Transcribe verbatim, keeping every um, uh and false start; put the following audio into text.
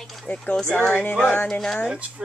It goes on and Very good. on and on. That's